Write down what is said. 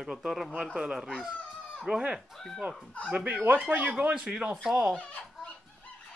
Cotorra muerta de la risa. Go ahead, keep walking. But watch where you're going so you don't fall.